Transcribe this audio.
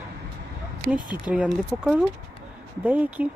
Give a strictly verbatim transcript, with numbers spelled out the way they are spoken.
Не всі троянди покажу, деякі.